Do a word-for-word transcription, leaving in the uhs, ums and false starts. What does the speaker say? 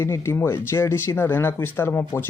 ટીમોએ જીઆઈડીસીના રહેણાંક વિસ્તારમાં પહોંચી.